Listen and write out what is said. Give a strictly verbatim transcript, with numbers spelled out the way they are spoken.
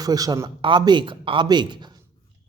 আবেগ, আবেগ।